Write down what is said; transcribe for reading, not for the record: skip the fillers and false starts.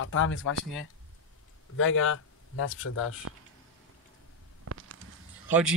A tam jest właśnie Vega na sprzedaż. Chodzi.